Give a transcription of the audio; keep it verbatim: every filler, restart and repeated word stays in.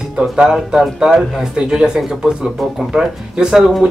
Tal, tal, tal, este, yo ya sé en qué puesto lo puedo comprar. Y es algo muy